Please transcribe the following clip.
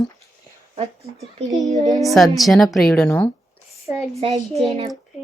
అతిథి ప్రియుడును, సజ్జన ప్రియుడును. సజ్జన.